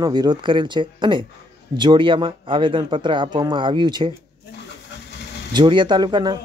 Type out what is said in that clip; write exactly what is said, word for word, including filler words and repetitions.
વિરોધ કરેલ છે અને જોડિયામાં આવેદનપત્ર આપવામાં આવ્યું છે. જોડિયા તાલુકાના.